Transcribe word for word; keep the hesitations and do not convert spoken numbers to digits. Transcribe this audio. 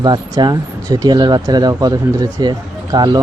বাচ্চা, ঝুটিয়ালার বাচ্চাটা দেখো কত সুন্দর হয়েছে, কালো।